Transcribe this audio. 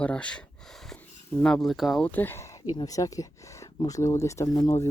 Гараж на блекаути і на всякі, можливо, десь там на нові.